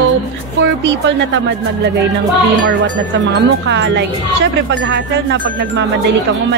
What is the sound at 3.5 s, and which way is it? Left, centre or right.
A woman's voice, right.